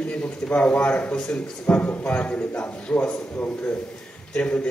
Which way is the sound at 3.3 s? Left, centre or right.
Left.